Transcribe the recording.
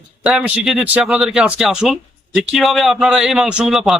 তাই আমি শিখিয়ে দিচ্ছি আপনাদেরকে আজকে, আসুন যে কিভাবে আপনারা এই মাংসগুলো পাবেন।